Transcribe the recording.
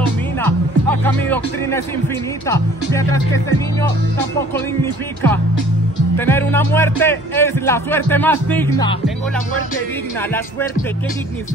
Domina. Acá mi doctrina es infinita, mientras que este niño tampoco dignifica. Tener una muerte es la suerte más digna. Tengo la muerte digna, la suerte que dignifica.